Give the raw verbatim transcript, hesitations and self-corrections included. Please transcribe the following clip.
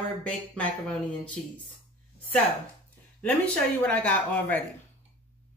Baked macaroni and cheese. So let me show you what I got already.